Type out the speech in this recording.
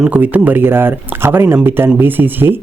குவித்தும் வருகிறார். அவரை நம்பித்தான் பிசிசிஐ.